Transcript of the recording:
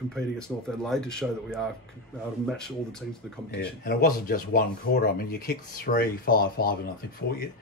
Compete against North Adelaide to show that we are able to match all the teams in the competition. Yeah, and it wasn't just one quarter. I mean, you kicked 3, 5, 5, and I think 4.